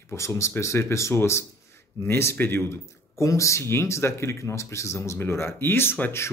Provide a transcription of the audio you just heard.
Que possamos ser pessoas, nesse período, conscientes daquilo que nós precisamos melhorar. Isso é.